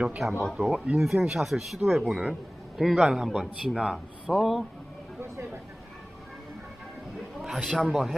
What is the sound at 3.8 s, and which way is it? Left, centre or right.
Speech, centre.